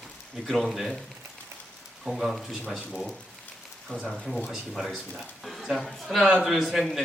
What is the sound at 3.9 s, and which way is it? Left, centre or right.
Speech, left.